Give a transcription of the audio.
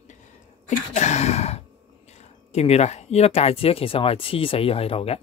見唔見啊？呢粒介子咧，其實我係黐死咗喺度嘅。